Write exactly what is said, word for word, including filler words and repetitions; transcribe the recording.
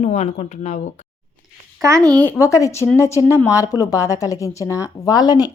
నువ్వు అనుకుంటున్నావు. కానీ ఒకరి చిన్న చిన్న మార్పులు బాధ కలిగించిన వాళ్ళని.